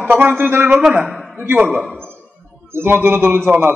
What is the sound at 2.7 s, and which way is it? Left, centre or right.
Speech, right.